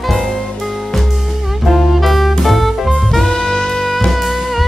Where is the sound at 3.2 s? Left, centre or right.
Left.